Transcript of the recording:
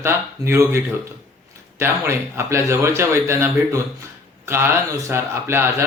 निरोगी ठेवतं. त्यामुळे आपल्या जवळच्या वैद्यांना भेटून काळानुसार आपल्या आजार.